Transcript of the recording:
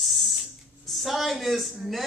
Sinus.